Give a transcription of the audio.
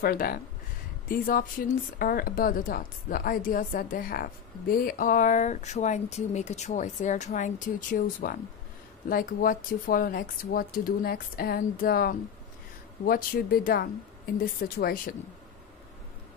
For them. These options are about the thoughts, the ideas that they have. They are trying to make a choice. They are trying to choose one, like what to follow next, what to do next, and what should be done in this situation.